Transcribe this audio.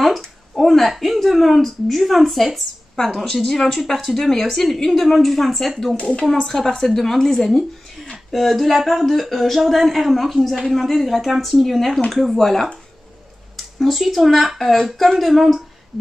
On a une demande du 27, pardon, j'ai dit 28 partie 2, mais il y a aussi une demande du 27, donc on commencera par cette demande les amis. De la part de Jordan Herman qui nous avait demandé de gratter un petit millionnaire, donc le voilà. Ensuite on a comme demande